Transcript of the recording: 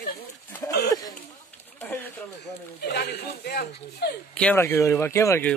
Camera क्यों रे बा, कैमरा क्यों?